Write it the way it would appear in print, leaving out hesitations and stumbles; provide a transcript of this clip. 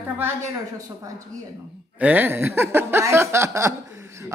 Trabalhadeira, hoje eu sou vadia, não. É? Não vou mais.